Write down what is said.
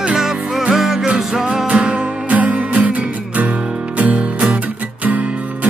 Love for her goes on.